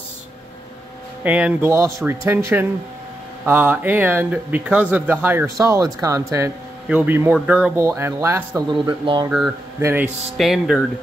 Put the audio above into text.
And gloss retention, and because of the higher solids content, it will be more durable and last a little bit longer than a standard